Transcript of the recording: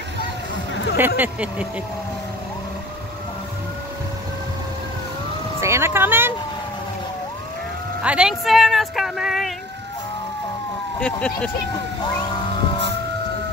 Santa coming? I think Santa's coming.